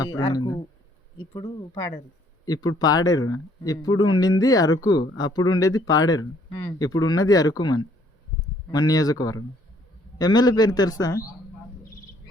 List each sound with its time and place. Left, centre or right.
0.2 s speech: centre